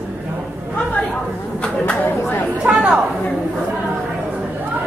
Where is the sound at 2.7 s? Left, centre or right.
Right.